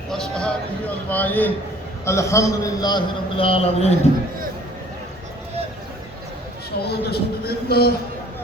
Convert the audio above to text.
ওয়া আসহাবিহি আজমাইন। আলহামদুলিল্লাহি রাব্বিল আলামিন। সমবেত সুধীবৃন্দ।